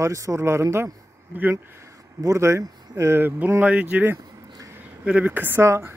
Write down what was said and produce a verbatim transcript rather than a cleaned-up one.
Tarih sorularında bugün buradayım. Ee, bununla ilgili böyle bir kısa.